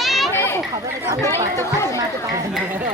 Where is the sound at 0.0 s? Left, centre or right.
Centre.